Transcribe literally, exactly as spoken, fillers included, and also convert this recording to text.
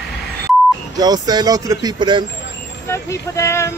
Joe, say hello to the people then. Hello, people them.